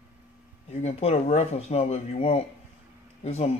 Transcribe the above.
You can put a reference number if you want. There's some